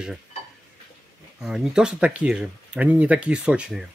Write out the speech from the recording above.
Не то, что такие же, они не такие сочные.